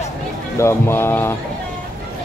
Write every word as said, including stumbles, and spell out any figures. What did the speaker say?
Đờm.